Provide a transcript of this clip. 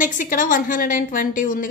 Next ఇక్కడ 120 ఉంది.